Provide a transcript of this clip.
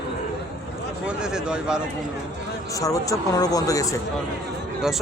বলতেছে 10, 12, 15। সর্বোচ্চ 15 পর্যন্ত গেছে। দর্শক।